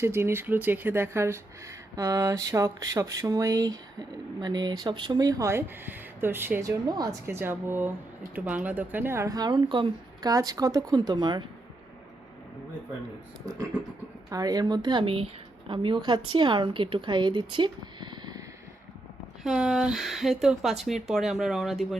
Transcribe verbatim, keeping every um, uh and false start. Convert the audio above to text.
জিনিসগুলো চেখে দেখার শখ সবসময়ই, মানে সবসময়ই হয়। তো সেজন্য আজকে যাব একটু বাংলা দোকানে। আর হারুন, কম কাজ কতক্ষণ তোমার? Wait five minutes. আর এর মধ্যে আমি আমিও খাচ্ছি, হারুনকে একটু খাইয়ে দিচ্ছি। এই তো পাঁচ মিনিট পরে আমরা রওনা দিব।